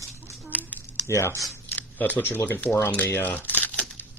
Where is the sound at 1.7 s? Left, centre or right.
Left.